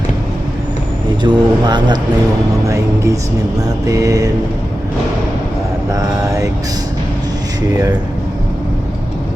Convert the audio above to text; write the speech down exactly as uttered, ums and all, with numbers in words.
Medyo umaangat na yung mga engagement natin, uh, likes, share.